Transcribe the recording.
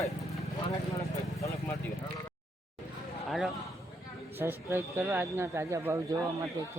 હાલો, subscribe કરો આજના તાજા ભાવ જોવા માટે.